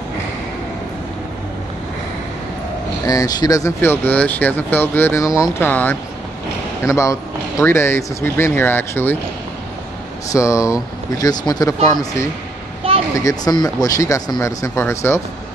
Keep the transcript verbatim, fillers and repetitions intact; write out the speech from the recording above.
And she doesn't feel good. She hasn't felt good in a long time. In about three days since we've been here, actually. So we just went to the pharmacy to get some, well, she got some medicine for herself.